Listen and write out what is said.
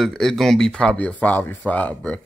It's gonna be probably a 5v5, bro.